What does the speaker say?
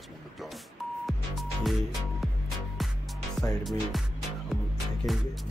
ये साइड में हम देखेंगे।